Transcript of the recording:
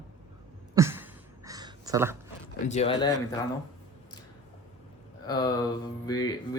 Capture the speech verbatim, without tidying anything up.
चला जेवायला या मित्रांनो. अं, वे.